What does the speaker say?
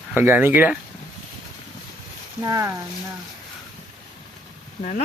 હગા નીકળ્યા? ના ના ના.